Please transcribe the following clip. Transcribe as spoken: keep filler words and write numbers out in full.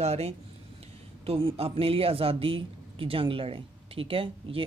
गुजारें तो अपने लिए आज़ादी की जंग लड़ें, ठीक है। ये।